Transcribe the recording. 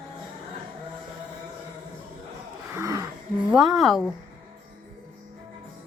Wow.